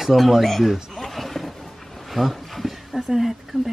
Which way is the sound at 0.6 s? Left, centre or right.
Centre.